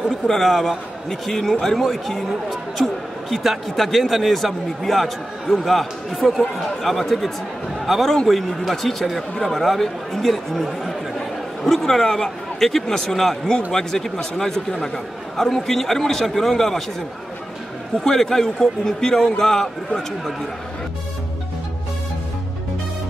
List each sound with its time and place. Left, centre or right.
0.0 s a man's voice: centre
18.0 s a man's voice: centre